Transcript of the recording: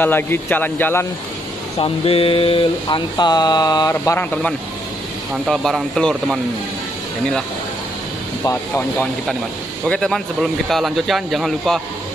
Lagi jalan-jalan sambil antar barang teman-teman. Antar barang telur teman. Inilah tempat kawan-kawan kita nih, Mas. Oke teman, sebelum kita lanjutkan jangan lupa